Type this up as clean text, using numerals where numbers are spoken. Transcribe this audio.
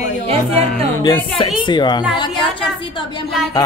Es cierto. Bien sexy, va. La Diana, bien bonita.